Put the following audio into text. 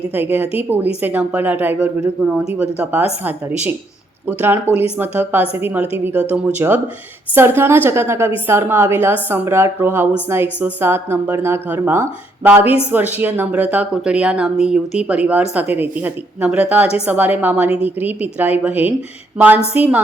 થઈ ગઈ હતી. પોલીસે ડમ્પરના ડ્રાઈવર વિરુદ્ધ ગુનો નોંધી વધુ તપાસ હાથ ધરી છે. ઉત્રાણ પોલીસ મથક પાસેથી મળતી વિગતો મુજબ, સરથાણા જકાતનાકા વિસ્તારમાં આવેલા સમ્રાટ રો હાઉસના 107 નંબરના ઘરમાં 22 વર્ષીય નમ્રતા કોટડિયા નામની યુવતી પરિવાર સાથે રહેતી હતી. નમ્રતા આજે સવારે મામાની દીકરી, પિતરાઈ બહેન માનસી.